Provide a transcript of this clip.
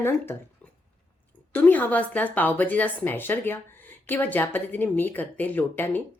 नंतर तुम्ही हवं असल्यास पावभाजीचा स्मॅशर घ्या किंवा ज्या पद्धतीने मी करते लोट्याने.